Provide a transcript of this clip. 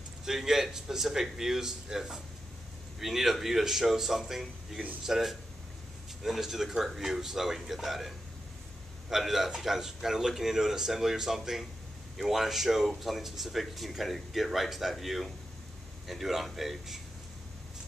So you can get specific views. If you need a view to show something, you can set it and then just do the current view so that way you can get that in. I've had to do that a few times, kind of looking into an assembly or something. You want to show something specific, you can kind of get right to that view and do it on a page.